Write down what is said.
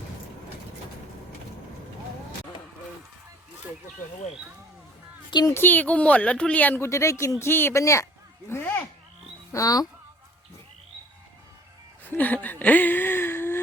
กินขี้กูหมดแล้วทุเรียนกูจะได้กินขี้ปะเนี่ย เอา